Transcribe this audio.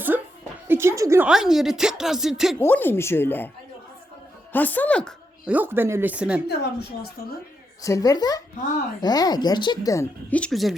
İkinci gün aynı yeri tekrar sil, tek o neymiş öyle? Hastalık. Yok, ben öyle istemem. Kimde varmış o hastalık? Selver'de? Ha. He, gerçekten. Hiç güzel.